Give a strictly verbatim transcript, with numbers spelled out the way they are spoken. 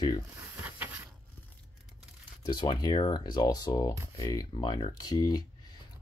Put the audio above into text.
Two. This one here is also a minor key.